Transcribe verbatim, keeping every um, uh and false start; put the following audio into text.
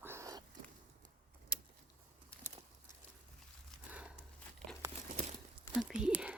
ทางพี่